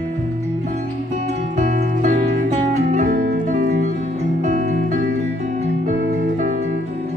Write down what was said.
(no speech)